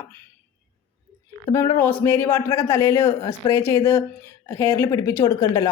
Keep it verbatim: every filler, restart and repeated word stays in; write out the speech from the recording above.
ഇപ്പം നമ്മൾ റോസ്മേരി വാട്ടറൊക്കെ തലയിൽ സ്പ്രേ ചെയ്ത് ഹെയറിൽ പിടിപ്പിച്ച് കൊടുക്കുന്നുണ്ടല്ലോ.